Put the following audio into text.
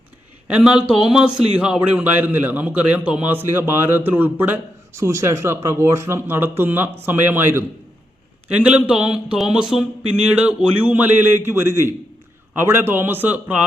എന്നാൽ തോമസ് ശ്ലീഹ അവിടെ ഉണ്ടായിരുന്നില്ല. നമുക്കറിയാം, തോമസ് ശ്ലീഹ ഭാരതത്തിൽ ഉൾപ്പെടെ സുവിശേഷ പ്രഘോഷണം നടത്തുന്ന സമയമായിരുന്നു. എങ്കിലും തോമസും പിന്നീട് ഒലിവുമലയിലേക്ക് വരികയും അവിടെ തോമസ്